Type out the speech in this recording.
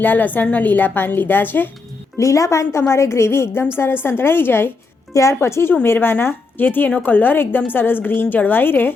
લીલા લસણના લીલા પાન લીધા છે. લીલા પાન તમારે ગ્રેવી એકદમ સરસ સંતળાઈ જાય ત્યાર પછી જ ઉમેરવાના, જેથી એનો કલર એકદમ સરસ ગ્રીન જળવાઈ રહે.